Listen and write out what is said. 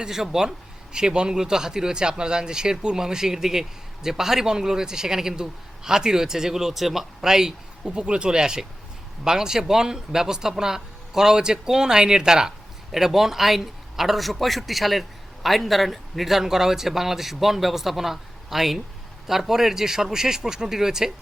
যেসব বন, সেই বনগুলোতে হাতি রয়েছে। আপনারা জানেন যে শেরপুর ময়মনসিংহের দিকে যে পাহাড়ি বনগুলো রয়েছে সেখানে কিন্তু হাতি রয়েছে, যেগুলো হচ্ছে প্রায় উপকূলে চলে আসে। বাংলাদেশে বন ব্যবস্থাপনা করা হয়েছে কোন আইনের দ্বারা? এটা বন আইন 1865 সালের আইন দ্বারা নির্ধারণ করা হয়েছে, বাংলাদেশ বন ব্যবস্থাপনা আইন। তারপরের যে সর্বশেষ প্রশ্নটি রয়েছে।